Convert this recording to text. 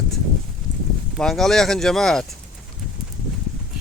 Mangalı yakın cemaat.